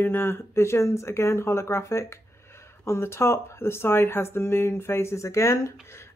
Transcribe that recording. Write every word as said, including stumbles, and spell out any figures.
Lunar Visions, again holographic on the top. The side has the moon phases again.